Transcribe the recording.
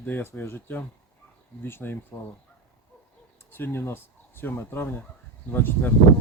Дає своє життя. Вічна їм слава. Сьогодні у нас 7 травня 24 року.